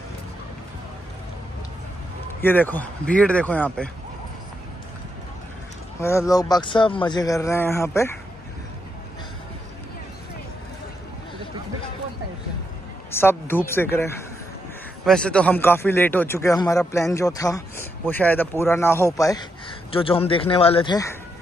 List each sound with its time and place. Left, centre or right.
2.4 s a man's voice: centre
5.9 s speech: centre
13.1 s speech: centre